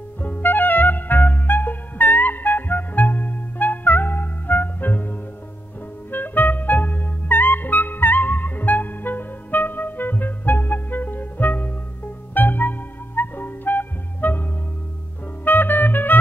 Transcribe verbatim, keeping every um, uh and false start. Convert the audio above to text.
(no speech)